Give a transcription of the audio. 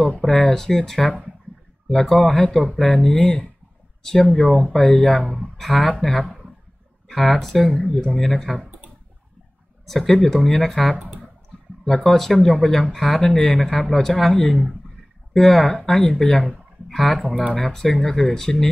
ตัวแปรชื่อ trap แล้วก็ให้ตัวแปรนี้เชื่อมโยงไปยัง part นะครับ part ซึ่งอยู่ตรงนี้นะครับ สคริปต์อยู่ตรงนี้นะครับ แล้วก็เชื่อมโยงไปยัง part นั่นเองนะครับ เราจะอ้างอิงเพื่ออ้างอิงไปยัง part ของเรานะครับ ซึ่งก็คือชิ้นนี้